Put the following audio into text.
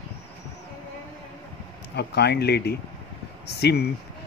A kind lady, she